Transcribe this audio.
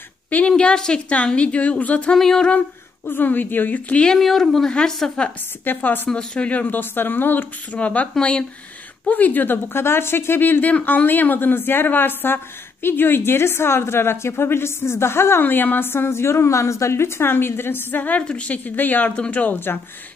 Benim gerçekten videoyu uzatamıyorum. Uzun video yükleyemiyorum. Bunu her defasında söylüyorum dostlarım. Ne olur kusuruma bakmayın. Bu videoda bu kadar çekebildim. Anlayamadığınız yer varsa videoyu geri sardırarak yapabilirsiniz. Daha da anlayamazsanız yorumlarınızda lütfen bildirin. Size her türlü şekilde yardımcı olacağım.